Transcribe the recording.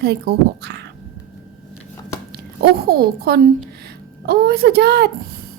เคยโกหกค่ะ โอ้โห คน โอ้ยสุดยอด